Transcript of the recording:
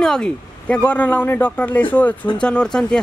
अघि त्यहाँ गर्न लाउने डक्टरले यसो छुन्छन् ओर्छन् त्यहाँ।